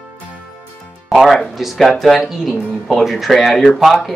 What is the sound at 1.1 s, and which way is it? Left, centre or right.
Speech, centre.